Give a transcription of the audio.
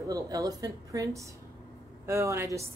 Little elephant print. Oh, and I just